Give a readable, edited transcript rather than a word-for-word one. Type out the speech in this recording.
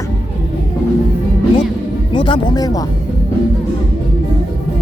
หนูทำผมเองบ่